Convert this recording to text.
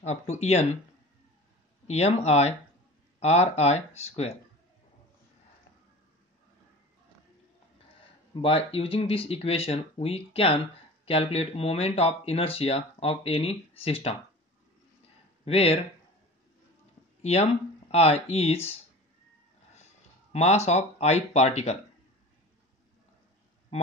Up to n mi ri square. By using this equation, we can calculate moment of inertia of any system, where mi is mass of ith particle.